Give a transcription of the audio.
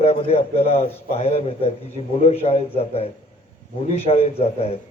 मध्ये आपल्याला आज पाहायला मिळतात की जी मुलं शाळेत जात आहेत, मुली शाळेत जात आहेत.